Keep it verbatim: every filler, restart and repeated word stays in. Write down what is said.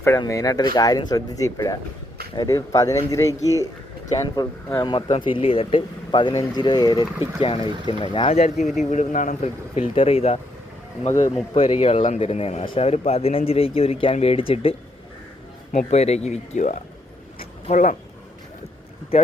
ഇപ്പോഴാണ് മെയിനായിട്ടൊരു കാര്യം ശ്രദ്ധിച്ച് ഇപ്പോഴാണ് ഒരു പതിനഞ്ച് രൂപയ്ക്ക് can full മൊത്തം ഫില്ല് ചെയ്തിട്ട് പതിനഞ്ച് രൂപ ഇരട്ടിക്കാണ് വിൽക്കുന്നത്. ഞാൻ വിചാരിച്ചു ഇവർ ഇവിടെ നിന്നാണ് ഫിൽറ്റർ ചെയ്താൽ നമുക്ക് മുപ്പത് രൂപയ്ക്ക് വെള്ളം തരുന്നതെന്ന്. പക്ഷേ അവർ പതിനഞ്ച് രൂപയ്ക്ക് ഒരു ക്യാൻ മേടിച്ചിട്ട് മുപ്പത് രൂപയ്ക്ക് വിൽക്കുക. കൊള്ളാം.